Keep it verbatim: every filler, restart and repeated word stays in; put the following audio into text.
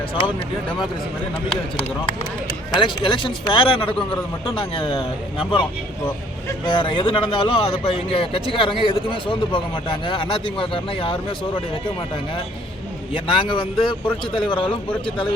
சாவர்னிட்டியும் democracy மாதிரி நம்பிக்கை வச்சிருக்கிறோம். எலெக்ஷன் எலெக்ஷன்ஸ் ஃபேராக நடக்குங்கிறது மட்டும் நாங்கள் நம்புகிறோம். இப்போது வேறு எது நடந்தாலும் அதை இப்போ எங்கள் கட்சிக்காரங்க எதுக்குமே சோர்ந்து போக மாட்டாங்க. அதிமுககாரனை யாருமே சோர்வடைய வைக்க மாட்டாங்க. நாங்கள் வந்து புரட்சி தலைவராலும் புரட்சி தலைவி.